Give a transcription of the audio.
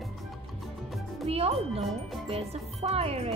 We all know where the fire